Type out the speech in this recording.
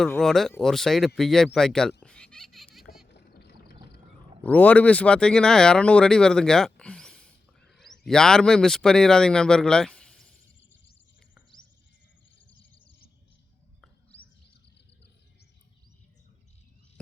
Road, ஒரு side பிஐ பாய்க்கால். Road piece பார்த்தீங்கன்னா 200 அடி வருதுங்க. யாருமே மிஸ் பண்ணிடாதீங்க நண்பர்களே.